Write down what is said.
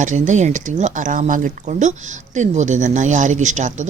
6ರಿಂದ 8 ತಿಂಗಳು ಆರಾಮಾಗಿ ಇಟ್ಕೊಂಡು ತಿನ್ಬೋದು ಇದನ್ನು, ಯಾರಿಗೆ ಇಷ್ಟ ಆಗ್ತದೋ.